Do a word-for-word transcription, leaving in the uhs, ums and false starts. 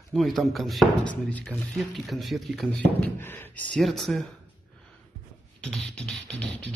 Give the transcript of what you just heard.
Ну и там конфеты. Смотрите, конфетки, конфетки, конфетки. Сердце.